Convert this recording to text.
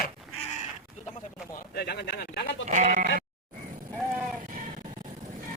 Itu sama saya pernah mau. Ya jangan, jangan, jangan potong.